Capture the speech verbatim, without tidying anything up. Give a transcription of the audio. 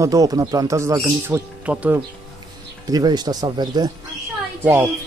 Două până plantează, dar gândiți-vă toată priveliștea asta verde. Wow!